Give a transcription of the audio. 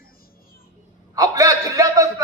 आपल्या जिल्ह्यातच.